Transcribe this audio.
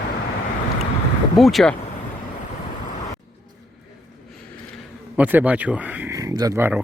Буча. Оце бачу за 2 роки.